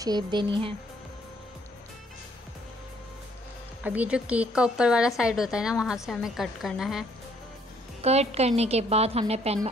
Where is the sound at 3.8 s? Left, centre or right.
Centre.